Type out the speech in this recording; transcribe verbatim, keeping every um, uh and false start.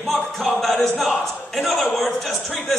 Mock combat is not. In other words, just treat this.